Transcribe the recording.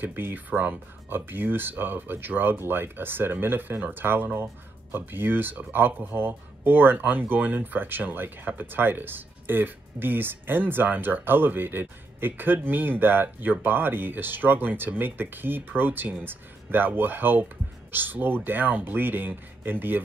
Could be from abuse of a drug like acetaminophen or Tylenol, abuse of alcohol, or an ongoing infection like hepatitis. If these enzymes are elevated, it could mean that your body is struggling to make the key proteins that will help slow down bleeding in the